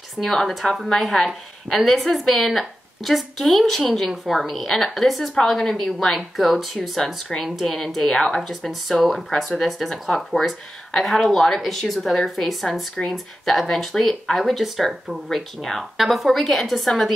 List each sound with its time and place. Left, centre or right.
0.2 s a woman's voice: centre
5.6 s a woman's voice: centre
15.2 s a woman's voice: centre